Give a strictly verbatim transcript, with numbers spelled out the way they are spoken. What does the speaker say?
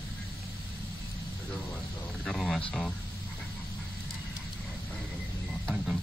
I go by myself. I go by myself. I even. I even.